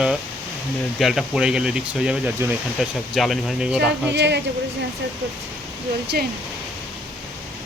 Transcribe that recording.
দেয়ালটা পড়ে গেলে রিস্ক হয়ে যাবে, যার জন্য এখানটা সব জ্বালানি ফালানিগুলো রাখা আছে। ভিজে গেছে পুরো, স্যাঁত করছে, জ্বলছেই না।